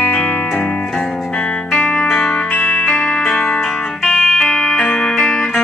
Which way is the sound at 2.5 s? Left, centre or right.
Left.